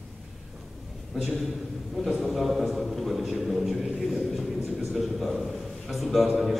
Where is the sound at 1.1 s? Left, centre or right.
Centre.